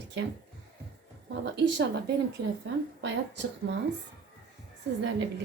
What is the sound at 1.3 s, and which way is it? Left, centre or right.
Speech, right.